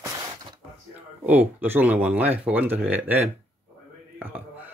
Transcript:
Oh, there's only one left. I wonder who ate them.